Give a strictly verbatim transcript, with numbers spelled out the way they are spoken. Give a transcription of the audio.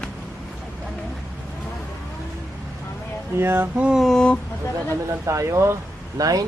Yahoo! Hanggang ano lang tayo? Nine?